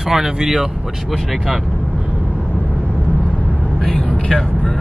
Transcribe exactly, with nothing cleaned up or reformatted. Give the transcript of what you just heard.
Far in the video, what, what should they comment? I ain't gonna cap, bro.